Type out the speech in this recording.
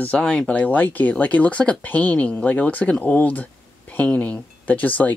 Design, but I like it. Like, it looks like a painting. Like, it looks like an old painting that just like